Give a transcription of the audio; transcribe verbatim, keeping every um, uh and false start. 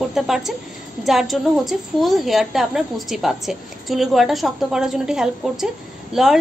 করতে পারছেন, যার জন্য হচ্ছে ফুল হেয়ারটা আপনার পুষ্টি পাচ্ছে। চুলের গোড়াটা শক্ত করার জন্য এটি হেল্প করছে। লর।